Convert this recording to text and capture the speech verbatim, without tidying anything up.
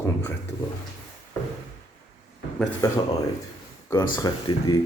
Kombi xətti var. Mətbəxə aid qaz xəttidir.